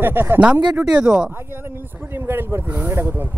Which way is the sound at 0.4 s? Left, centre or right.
Centre.